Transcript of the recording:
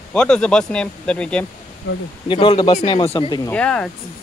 What was the bus name that we came? Okay. You told the bus name or something, no? Yeah, it's